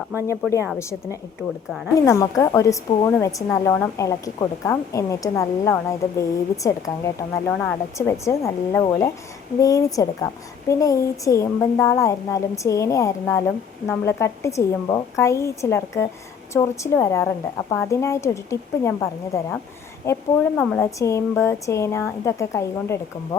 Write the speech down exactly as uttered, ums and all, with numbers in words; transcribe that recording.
മഞ്ഞൾപ്പൊടി ആവശ്യത്തിന് ഇട്ട് കൊടുക്കുകയാണ്. ഇനി നമുക്ക് ഒരു സ്പൂണ് വെച്ച് നല്ലോണം ഇളക്കി കൊടുക്കാം. എന്നിട്ട് നല്ലോണം ഇത് വേവിച്ചെടുക്കാം കേട്ടോ. നല്ലോണം അടച്ച് വെച്ച് നല്ലപോലെ വേവിച്ചെടുക്കാം. പിന്നെ ഈ ചേമ്പന്താളായിരുന്നാലും ചേനയായിരുന്നാലും നമ്മൾ കട്ട് ചെയ്യുമ്പോൾ കൈ ചിലർക്ക് ചൊറിച്ചിൽ വരാറുണ്ട്. അപ്പോൾ അതിനായിട്ടൊരു ടിപ്പ് ഞാൻ പറഞ്ഞു തരാം. എപ്പോഴും നമ്മൾ ചേമ്പ്, ചേന ഇതൊക്കെ കൈ കൊണ്ട് എടുക്കുമ്പോൾ